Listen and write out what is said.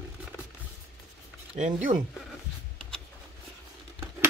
And yun.